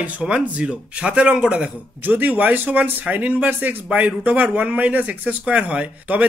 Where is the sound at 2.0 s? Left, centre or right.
Right.